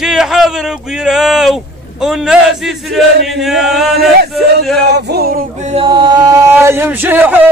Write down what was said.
Iḥḍer g iraw, unnas islan inan-as ad iɛfu Rebbi. Yemci.